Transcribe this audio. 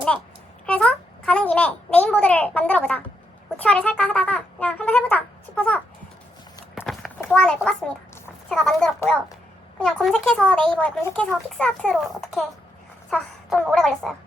그래서 가는 김에 메인보드를 만들어보자. 우치하를 살까 하다가 그냥 한번 해보자 싶어서 도안을 뽑았습니다. 제가 만들었고요. 그냥 검색해서 네이버에 검색해서 픽스아트로 어떻게, 자, 좀 오래 걸렸어요.